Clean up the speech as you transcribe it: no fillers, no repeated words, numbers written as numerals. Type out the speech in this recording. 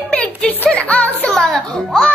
Bekçisin alsın bana. O.